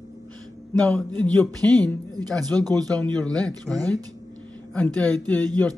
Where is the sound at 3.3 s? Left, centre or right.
Centre.